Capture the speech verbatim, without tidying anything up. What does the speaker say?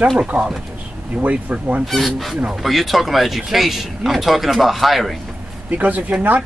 Several colleges. You wait for one to, you know. But you're talking about education. I'm Yes. talking about hiring. Because if you're not